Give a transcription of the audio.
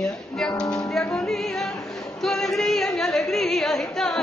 De agonía, tu alegría y mi alegría, gitana.